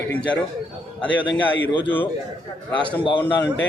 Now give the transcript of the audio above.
ప్రకటించారు. అదేవిధంగా ఈరోజు రాష్ట్రం బాగుండాలంటే.